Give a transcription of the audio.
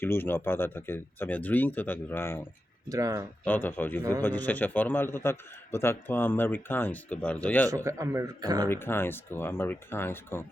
Luźno opada, takie zamiast drink to tak drunk. Drunk. O to chodzi. Wychodzi trzecia forma, ale to tak, bo tak po amerykańsku bardzo. Ja, Trochę amerykańsko. Amerykańsku, amerykańsku.